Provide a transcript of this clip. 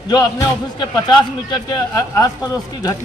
जो अपने ऑफिस के 50 मीटर के आस पड़ोस की घटना।